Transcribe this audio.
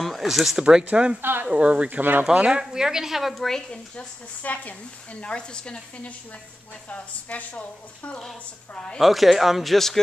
Is this the break time? Or are we coming up on it? We are going to have a break in just a second, and Arthur's going to finish with a special little surprise. Okay, I'm just going.